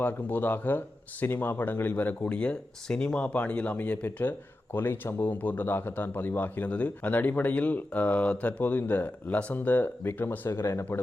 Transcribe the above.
பார்க்கும்போதாக cinema படங்களில் வரக்கூடிய cinema பாணியில் அமைய பெற்ற கொலை சம்பவம் போன்றதாகத்தான் பதிவாகியிருந்தது. அந்த அடிப்படையில் தற்போது இந்த லசந்த விக்ரமசேகர எனப்படும்